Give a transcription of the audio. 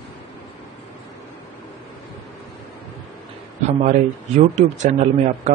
हमारे YouTube channel में आपका।